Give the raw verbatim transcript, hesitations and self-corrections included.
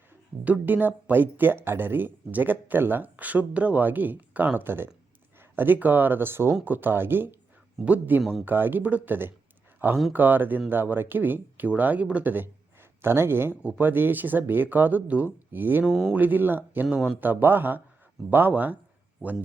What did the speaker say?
ದುಡ್ಡಿನ ಪೈತ್ಯ ಅಡರಿ ಜಗತ್ತೆಲ್ಲ ಕ್ಷುದ್ರವಾಗಿ ಕಾಣುತ್ತದೆ. ಅಧಿಕಾರದ ಸೋಂಕು ತಾಗಿ ಬುದ್ಧಿ ಮಂಕಾಗಿ ಬಿಡುತ್ತದೆ. ಅಹಂಕಾರದಿಂದ ಅವರ ಕಿವಿ ಕಿವುಡಾಗಿ ಬಿಡುತ್ತದೆ. ತನಗೆ ಉಪದೇಶಿಸಬೇಕಾದದ್ದು ಏನೂ ಉಳಿದಿಲ್ಲ ಎನ್ನುವಂಥ ಬಾಹ ಭಾವ. ಒಂದೇ.